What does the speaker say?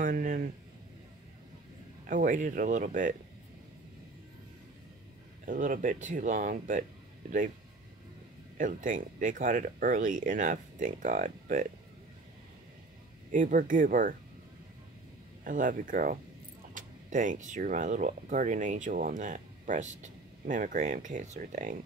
And I waited a little bit too long, but I think they caught it early enough, thank God. But Uber Goober, I love you, girl. Thanks, you're my little guardian angel on that breast mammogram cancer thing.